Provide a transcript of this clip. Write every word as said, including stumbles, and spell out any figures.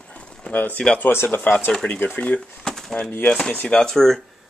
Uh, see, that's why I said the fats are pretty good for you. And you guys can see that's where.